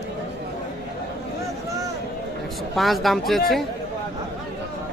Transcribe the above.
105 দাম চেয়েছে।